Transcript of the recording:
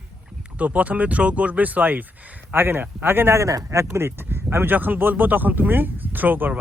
তো প্রথমে থ্রো করবে সোয়াইফ। আগে না, আগে না, আগে না, এক মিনিট, আমি যখন বলবো তখন তুমি থ্রো করবা।